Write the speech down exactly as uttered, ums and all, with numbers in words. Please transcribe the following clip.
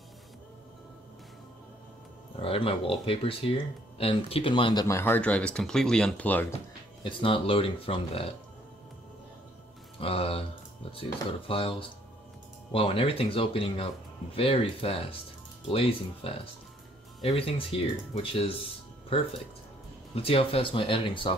All right, my wallpaper's here. And keep in mind that my hard drive is completely unplugged. It's not loading from that. Uh, let's see, let's go to files. Wow, and everything's opening up very fast, blazing fast. Everything's here, which is perfect. Let's see how fast my editing software